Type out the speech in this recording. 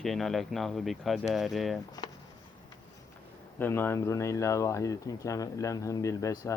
Şeyin halaknahu bi kaderi ve ma emruna illa vahidetun lemhim bil besar.